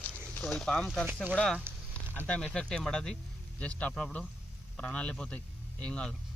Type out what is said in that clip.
So ఈ పాము కరిస్తే కూడా అంత ఏం ఎఫెక్ట్ ఏం పడదు, జస్ట్ అప్పుడప్పుడు ప్రాణాలే పోతాయి, ఏం కాదు.